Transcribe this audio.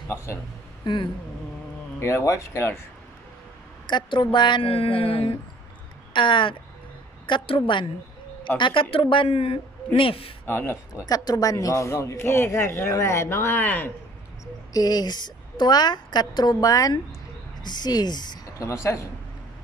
Marcel. Et la wife, quel âge? 80, ah, 80. Ah, 89. Ah, 9, ouais. 89. Ils ont un an de différence. Qui 80, moi? Et toi, 86. 96.